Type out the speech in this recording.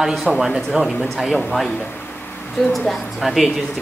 利送完了之后，你们才用华语的。就是这个。啊，对，就是这个。